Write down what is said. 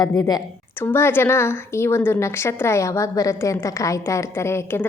ಬಂದಿದೆ. ತುಂಬ ಜನ ಈ ಒಂದು ನಕ್ಷತ್ರ ಯಾವಾಗ ಬರುತ್ತೆ ಅಂತ ಕಾಯ್ತಾ ಇರ್ತಾರೆ. ಯಾಕೆಂದರೆ.